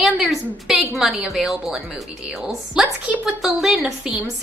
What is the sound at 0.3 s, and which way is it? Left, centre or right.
Speech, centre.